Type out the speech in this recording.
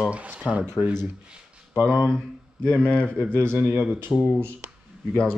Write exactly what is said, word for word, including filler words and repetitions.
It's kind of crazy. But um, yeah, man, if, if there's any other tools you guys